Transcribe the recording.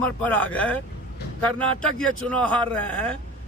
पर आ गए। कर्नाटक ये चुनाव हार रहे हैं।